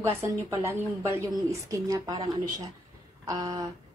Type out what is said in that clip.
Hugasan nyo pa lang yung skin niya, parang ano siya,